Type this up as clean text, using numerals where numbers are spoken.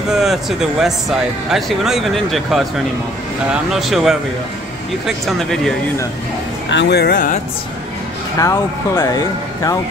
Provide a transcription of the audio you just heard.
Over to the west side. Actually, we're not even in Jakarta anymore. I'm not sure where we are. You clicked on the video, you know. And we're at Khao Plai.